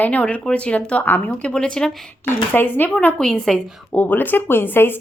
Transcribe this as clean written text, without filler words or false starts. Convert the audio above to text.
Order করেছিলাম, তো আমি ওকে বলেছিলাম কিং সাইজ নেবো না কুইন সাইজ, ও বলেছে কুইন সাইজ।